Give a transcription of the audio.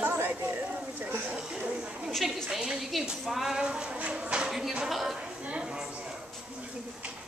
Thought I did. Let me check that. You can shake his hand. You can give him five. You can give him a hug.